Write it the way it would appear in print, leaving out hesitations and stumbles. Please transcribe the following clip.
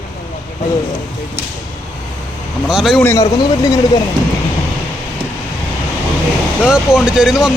അത് നമ്മുടെ നാട്ടിലെ യൂണിയൻകാർക്കൊന്നും പറ്റില്ല ഇങ്ങനെ എടുക്കാനൊന്നും. ഇത് പോണ്ടിച്ചേരിയിൽ നിന്ന് വന്ന്.